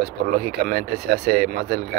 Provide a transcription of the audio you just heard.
Pues por lógicamente se hace más delgado.